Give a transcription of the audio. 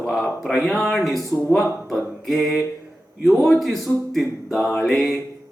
ಪ್ರಯಾಣಿಸುವ ಬಗ್ಗೆ ಯೋಚಿಸುತ್ತಿದ್ದಾಳೆ.